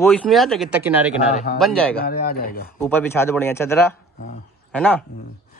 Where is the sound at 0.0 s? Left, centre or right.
Centre.